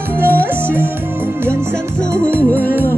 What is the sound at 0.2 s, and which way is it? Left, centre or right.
Music, left.